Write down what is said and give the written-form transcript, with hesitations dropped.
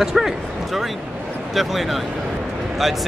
That's great. Sorry, definitely a 9. I'd say.